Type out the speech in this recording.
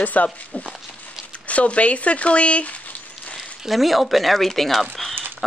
This up. So basically, let me open everything up.